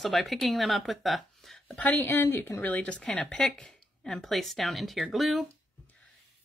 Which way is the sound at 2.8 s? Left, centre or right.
Left.